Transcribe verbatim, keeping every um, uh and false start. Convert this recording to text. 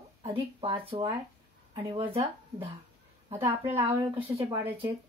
अधिक पाच वाय आणि वजा दहा. आता आपल्याला अवयव कशाचे पाडायचे आहेत?